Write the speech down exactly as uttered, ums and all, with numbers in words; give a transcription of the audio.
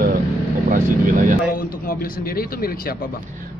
Operasi di wilayah. Kalau untuk mobil sendiri itu milik siapa, Bang?